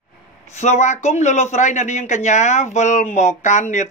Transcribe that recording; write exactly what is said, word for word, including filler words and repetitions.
ស្វាគមន៍លោកលោកស្រីអ្នកនាងកញ្ញាវិលមកកាន់នា